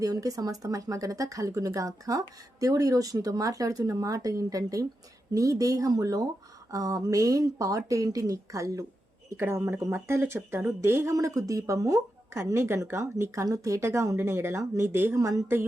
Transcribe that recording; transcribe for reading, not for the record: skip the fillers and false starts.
దేవునికి సమస్త మహిమ ఘనత కలుగునుగాక. దేవుడు ఈరోజు నీతో మాట్లాడుతున్న మాట ఏంటంటే, నీ దేహములో మెయిన్ పార్ట్ ఏంటి? నీ కళ్ళు. ఇక్కడ మనకు మత్తయిలో చెప్తాడు, దేహమునకు దీపము కన్నే గనుక నీ కన్ను తేటగా ఉండిన ఎడల నీ దేహమంతయు.